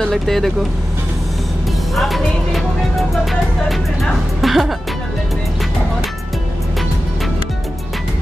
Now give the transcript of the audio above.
लगते हैं देखो। आप नहीं देखोगे तो पता सच में ना।